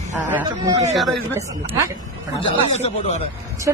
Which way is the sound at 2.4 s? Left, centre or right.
Left.